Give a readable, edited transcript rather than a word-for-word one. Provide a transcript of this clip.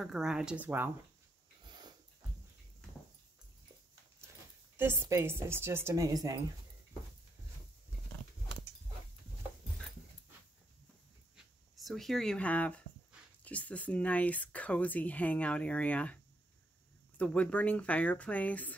Garage as well. This space is just amazing. So here you have just this nice cozy hangout area. The wood-burning fireplace.